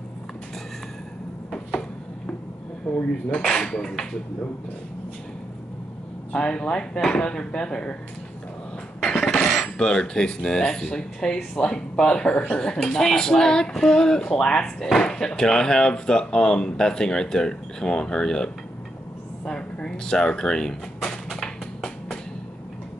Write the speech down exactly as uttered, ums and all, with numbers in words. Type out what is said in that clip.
How come we're using that kind of butter instead of the old type? I like that butter better. Butter tastes nasty. It actually tastes like butter and not like Tastes like butter. plastic. Can I have the um that thing right there? Come on, hurry up. Sour cream. Sour cream.